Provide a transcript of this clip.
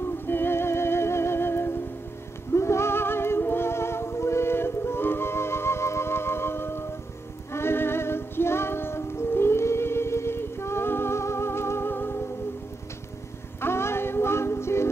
Mountain. My walk with God has just begun. I want to.